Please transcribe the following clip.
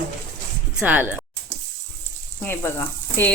चालेल. हे बघा, हे.